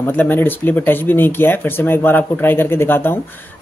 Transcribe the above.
मतलब मैंने डिस्प्ले पर टच भी नहीं किया है। फिर से मैं एक बार आपको ट्राई करके दिखाता हूँ।